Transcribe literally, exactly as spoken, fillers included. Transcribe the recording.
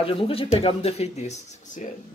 Eu nunca tinha pegado um defeito desse. Você